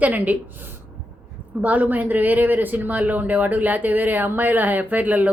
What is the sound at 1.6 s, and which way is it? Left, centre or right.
Speech, right.